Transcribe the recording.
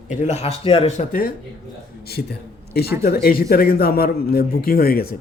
এটা হলো হাসটিয়ারের সাথে সীতা। এই সীতাটা কিন্তু আমার বুকিং হয়ে গেছে।